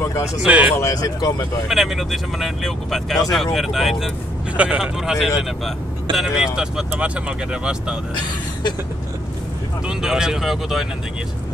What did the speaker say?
Kanssa sohvalle ja sit kommentoi. 10 minuutin semmonen liukupätkä Tosi joka kerta, ei se ihan turha sen enempää. Tänne 15 vuotta vasemmalla käden vastaanotettu. Tuntuu siltä, kun joku toinen tekisi.